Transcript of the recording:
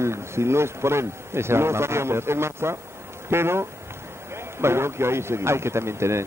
Si no es por él, no estaríamos en marcha, pero bueno, creo que ahí seguimos. Hay que también tener en